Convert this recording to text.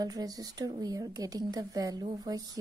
Resistor, we are getting the value over here.